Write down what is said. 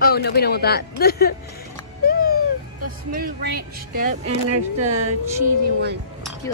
Oh, no, we don't want that. The smooth ranch dip, and there's the cheesy one.